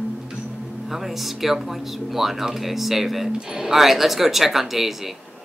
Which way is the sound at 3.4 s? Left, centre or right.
Centre.